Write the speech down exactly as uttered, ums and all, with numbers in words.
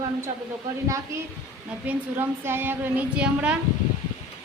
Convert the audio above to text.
છે, બધું કરી નાખી ને પિન્સુ રમશે અહીંયા આગળ નીચે હમણાં.